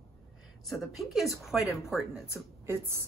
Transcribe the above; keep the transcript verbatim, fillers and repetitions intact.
So the pinky is quite important. It's, it's